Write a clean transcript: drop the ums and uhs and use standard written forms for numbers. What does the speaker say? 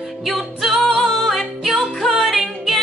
You do if you couldn't get.